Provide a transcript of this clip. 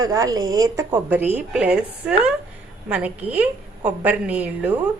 లేత కొబ్బరి ప్లస్ మనకి కొబ్బరి నీళ్ళు.